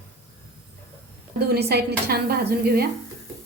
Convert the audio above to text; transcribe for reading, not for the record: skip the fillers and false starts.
दोन्ही साईडने छान भाजून घेऊया.